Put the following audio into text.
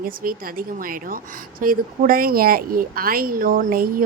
Sweet அதிகமாகிடும். So இது கூட ஆயிலோ நெய்யோ.